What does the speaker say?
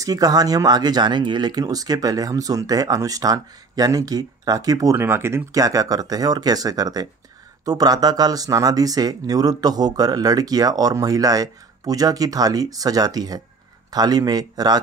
इसकी कहानी हम आगे जानेंगे, लेकिन उसके पहले हम सुनते हैं अनुष्ठान, यानी कि राखी पूर्णिमा के दिन क्या क्या करते हैं और कैसे करते हैं। तो प्रातःकाल स्नानादि से निवृत्त होकर लड़कियां और महिलाएं पूजा की थाली सजाती है। थाली में राखी।